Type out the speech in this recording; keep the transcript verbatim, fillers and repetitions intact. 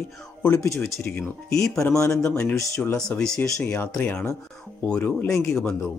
ഒളിപ്പിച്ചു വച്ചിരിക്കുന്നു. ഈ പരമാനന്ദം അന്വേഷിച്ചുള്ള സവിശേഷ യാത്രയാണ് ഓരോ ലൈംഗിക ബന്ധവും.